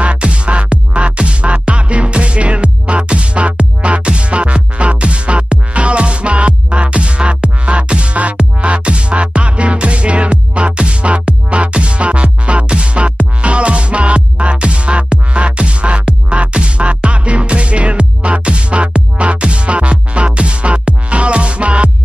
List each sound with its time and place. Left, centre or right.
0.0 s music: right